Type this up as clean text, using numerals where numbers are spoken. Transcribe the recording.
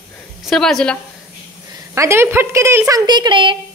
Sir बाजूला. आता मी फटके देईल सांगते इकडे.